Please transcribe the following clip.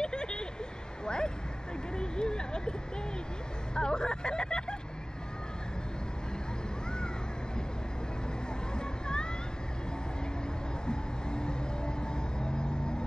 What? They're gonna hear it on the thing. Oh.